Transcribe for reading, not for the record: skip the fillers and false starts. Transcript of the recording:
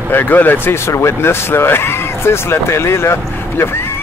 Un gars, là, tu sais, sur le Witness, là, tu sais, sur la télé, là, puis il a-